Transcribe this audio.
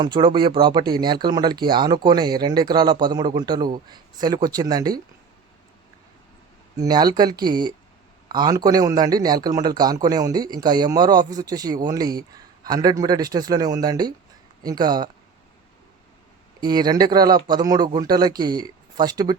చూడబోయే ప్రాపర్టీ న్యాల్కల్ మండలికి ఆనుకోనే 2 ఎకరాల 13 గుంటలు సేలుకొచ్చిందండి. న్యాల్కల్కి ఆనుకొనే ఉందండి. న్యాల్కల్ మండలికి ఆనుకొనే ఉంది. ఇంకా ఎంఆర్ఓ ఆఫీస్ వచ్చేసి ఓన్లీ 100 మీటర్ డిస్టెన్స్లోనే ఉందండి. ఇంకా ఈ 2 ఎకరాల 13 గుంటలకి ఫస్ట్ బిట్.